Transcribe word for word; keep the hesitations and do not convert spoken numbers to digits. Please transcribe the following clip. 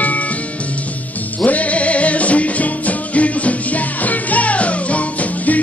Well, she jumps, giggles and shouts. Jumps,